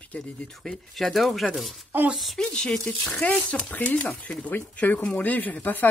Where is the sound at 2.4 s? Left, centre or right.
Centre.